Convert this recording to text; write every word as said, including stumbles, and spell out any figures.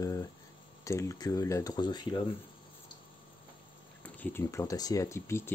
Telles que la Drosophyllum, qui est une plante assez atypique.